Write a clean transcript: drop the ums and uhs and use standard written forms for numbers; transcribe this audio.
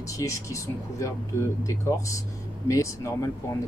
Tiges qui sont couvertes d'écorce, mais c'est normal pour un